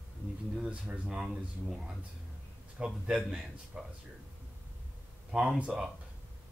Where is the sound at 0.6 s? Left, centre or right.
Right.